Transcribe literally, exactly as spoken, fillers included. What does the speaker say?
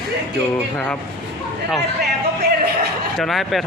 อยู่นะครับ เอ้า แปลก็เป็น เจ้านายแปร